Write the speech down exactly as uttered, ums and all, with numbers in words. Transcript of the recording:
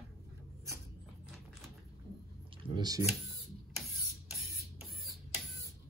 Let's see.